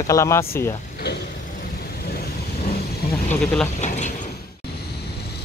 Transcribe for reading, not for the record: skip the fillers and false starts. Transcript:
Reklamasi ya. Ya, begitulah.